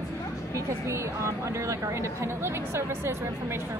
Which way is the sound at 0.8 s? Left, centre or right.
Right.